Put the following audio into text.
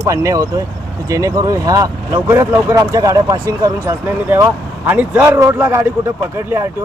अन्याय होतोय, तर जेणेकरून ह्या लवकरात लवकर आमच्या गाड्या पासिंग करून शासनाने द्यावा आणि जर रोडला गाडी कुठे पकडली RTO.